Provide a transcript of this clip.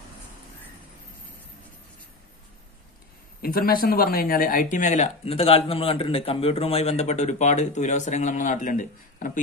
Information എന്ന് പറഞ്ഞു കഴിഞ്ഞാൽ IT മേഖല ഇന്നത്തെ കാലത്ത് നമ്മൾ കണ്ടിട്ടുണ്ട്. കമ്പ്യൂട്ടറുമായി ബന്ധപ്പെട്ട ഒരുപാട് തൊഴിലവസരങ്ങൾ നമ്മുടെ നാട്ടിലുണ്ട്. കാരണം.